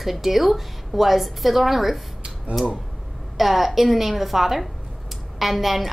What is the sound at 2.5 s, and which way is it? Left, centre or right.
Speech, right.